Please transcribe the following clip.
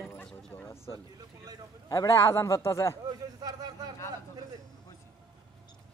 এবারে আজান পড়তেছে।